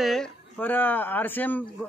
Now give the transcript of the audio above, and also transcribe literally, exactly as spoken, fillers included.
पर R C M.